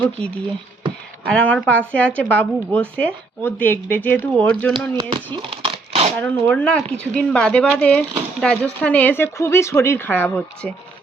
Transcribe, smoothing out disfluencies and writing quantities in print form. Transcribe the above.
কি দিয়ে। আর আমার পাশে আছে বাবু বসে, ও দেখবে, যেহেতু ওর জন্য নিয়েছি, কারণ ওর না কিছুদিন বাদে বাদে রাজস্থানে এসে খুবই শরীর খারাপ হচ্ছে।